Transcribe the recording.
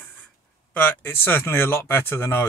But it's certainly a lot better than I